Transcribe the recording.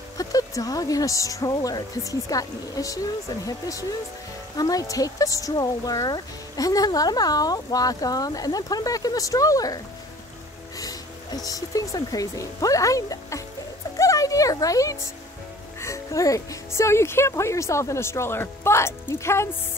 Put the dog in a stroller because he's got knee issues and hip issues. I'm like, take the stroller and then let him out, walk him, and then put him back in the stroller. She thinks I'm crazy, but it's a good idea, right? All right, so you can't put yourself in a stroller, but you can.